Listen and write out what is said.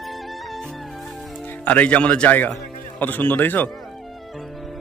আর এই যে আমাদের জায়গা কত সুন্দর দেখছো।